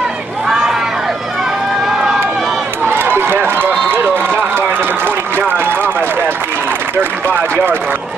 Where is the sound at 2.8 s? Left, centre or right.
Right.